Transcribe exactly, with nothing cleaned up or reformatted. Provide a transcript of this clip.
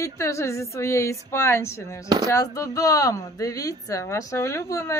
Їдьте вже зі своєї Іспанщини, вже час додому. Дивіться, ваша улюблена.